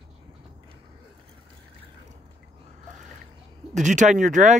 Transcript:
Did you tighten your drag?